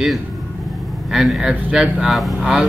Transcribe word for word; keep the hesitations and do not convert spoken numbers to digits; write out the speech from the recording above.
Is an abstract of all.